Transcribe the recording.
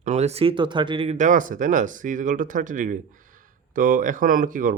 আমাদের সি তো 30 ডিগ্রি দেওয়া আছে, তাই না? C equal to 30 degree. তো এখন আমরা কী করব?